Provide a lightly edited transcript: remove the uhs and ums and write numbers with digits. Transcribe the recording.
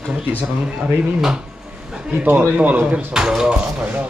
Ka va tih sak ang a rei mai mai. To lo ken sak lo a mai.